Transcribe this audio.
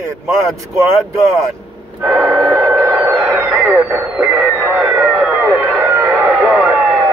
Mod Squad gone.